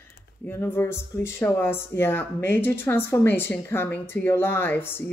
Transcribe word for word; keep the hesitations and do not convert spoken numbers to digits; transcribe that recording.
Universe, please show us, yeah, major transformation coming to your lives.